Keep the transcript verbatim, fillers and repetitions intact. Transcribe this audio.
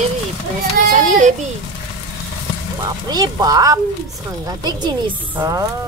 Heavy. বাপরে বাপ, সাংঘাতিক জিনিস।